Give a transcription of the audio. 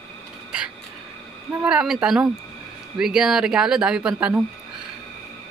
Na maraming tanong. Bigyan ng regalo, dami pang tanong.